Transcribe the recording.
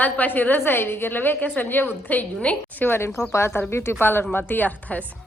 આજ પાછી રજા આવી ગઈ એટલે વેકેશન જેવું જ થઈ ગયું નહીં. શિવાની પપ્પા અત્યારે બ્યુટી પાર્લરમાં તૈયાર થાય છે.